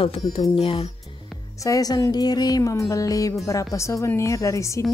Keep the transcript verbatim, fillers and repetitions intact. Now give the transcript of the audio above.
Tentunya. Saya sendiri membeli beberapa souvenir dari sini.